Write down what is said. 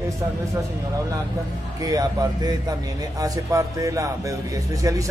Está nuestra señora Blanca, que aparte también hace parte de la veeduría especializada.